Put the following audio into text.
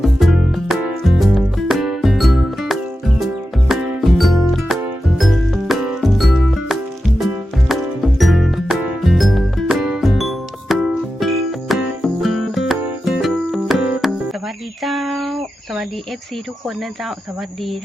สวัสดีเจ้า สวัสดี FC ทุกคนนะเจ้า สวัสดี